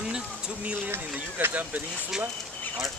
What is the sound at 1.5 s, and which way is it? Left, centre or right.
Speech, right.